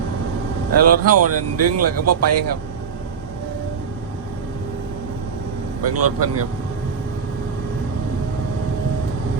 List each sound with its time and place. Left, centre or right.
0.7 s speech: right
5.8 s speech: right